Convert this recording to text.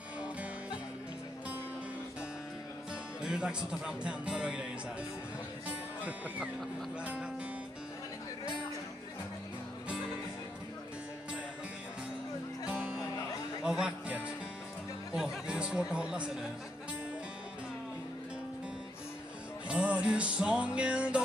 Nu är det dags att ta fram tändare och grejer så här. Vad vackert. Åh, det är svårt att hålla sig nu. Hör du sången?